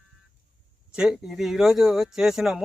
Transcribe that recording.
ఇది ఈరోజు చేసినాము.